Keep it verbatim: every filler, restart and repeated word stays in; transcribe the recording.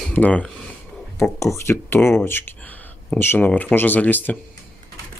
Давай. По когтіточки. Він ще наверх може залізти.